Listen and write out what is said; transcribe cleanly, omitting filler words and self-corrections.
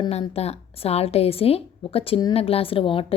అంత సాల్ట్ వేసి ఒక చిన్న గ్లాసుడు వాటర్.